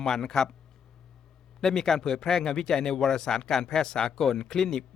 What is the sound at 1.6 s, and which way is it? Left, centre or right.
Speech, centre.